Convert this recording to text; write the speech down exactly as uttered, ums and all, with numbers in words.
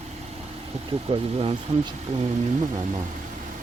속초까지도 한 삼십 분이면 아마.